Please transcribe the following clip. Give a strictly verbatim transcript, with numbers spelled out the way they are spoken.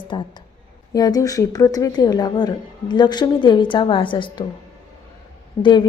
असतात. या दिवशी पृथ्वी तलावर लक्ष्मी देवीचा वास असतो. देवी.